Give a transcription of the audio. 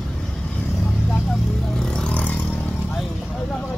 Ay,